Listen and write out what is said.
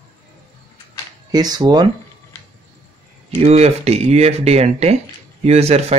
His own UFD. UFD అంటే user file.